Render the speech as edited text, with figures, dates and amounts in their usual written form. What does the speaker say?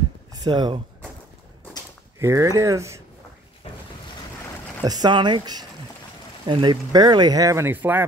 So here it is, a Sonex, and they barely have any flaps.